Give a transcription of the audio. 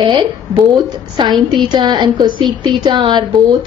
Both sine theta and cosec theta are both